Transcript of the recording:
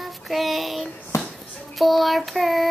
Grain, 4.